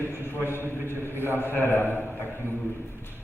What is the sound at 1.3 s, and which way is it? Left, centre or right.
Speech, left.